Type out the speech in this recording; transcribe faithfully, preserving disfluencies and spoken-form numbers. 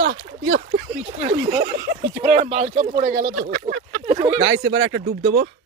পিছনের মাল সব পড়ে গেল তো। গাইস, এবার একটা ডুব দেবো।